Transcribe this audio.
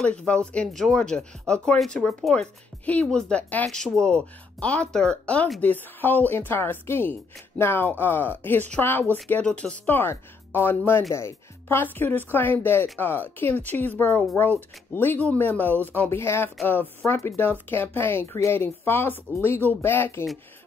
Votes in Georgia. According to reports, he was the actual author of this whole entire scheme. Now, his trial was scheduled to start on Monday. Prosecutors claimed that Kenneth Chesebro wrote legal memos on behalf of Frumpy Dump's campaign, creating false legal backing